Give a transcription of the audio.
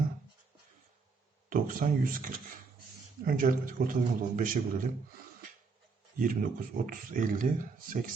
90, 140. Önce aritmetik ortalamayı bulalım. 5'e bölelim. 29, 30, 50, 80.